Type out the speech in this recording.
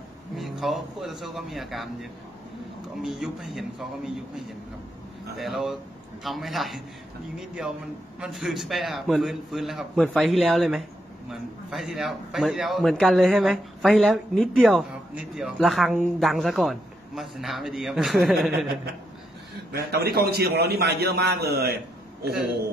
มีเขาคู่ต่อสู้ก็มีอาการเยอะ ก็มียุบให้เห็นเขาก็มียุบให้เห็นครับ แต่เราทำไม่ได้ อีกนิดเดียวมันฟื้นไปครับ เหมือน ฟื้นแล้วครับ เหมือนไฟต์ที่แล้วเลยไหม เหมือนไฟต์ที่แล้วไฟต์ที่แล้ว เหมือนกันเลยใช่ไหมไฟต์ที่แล้วนิดเดียว ครับนิดเดียว ระฆังดังซะก่อน มาสนาไม่ดีครับ นะแต่วันนี้กองเชียร์ของเรานี่มาเยอะมากเลย โอ้โห